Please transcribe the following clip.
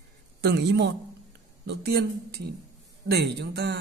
Từng ý một. Đầu tiên thì để chúng ta.